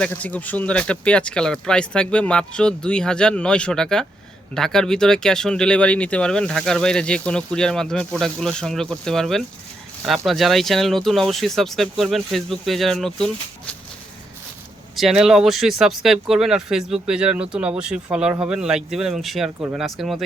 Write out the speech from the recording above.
দেখাচ্ছি খুব সুন্দর একটা পেঁয়াজ কালার, প্রাইস থাকবে মাত্র 2900 টাকা। ঢাকার ভিতরে cash on delivery নিতে পারবেন, ঢাকার বাইরে যে কোনো কুরিয়ার মাধ্যমে প্রোডাক্টগুলো সংগ্রহ করতে পারবেন। আর আপনারা যারা এই চ্যানেল নতুন অবশ্যই সাবস্ক্রাইব করবেন, ফেসবুক পেজ যারা নতুন চ্যানেল অবশ্যই সাবস্ক্রাইব করবেন, আর ফেসবুক পেজ যারা নতুন অবশ্যই ফলোয়ার হবেন, লাইক দেবেন এবং শেয়ার করবেন। আজকের মতো।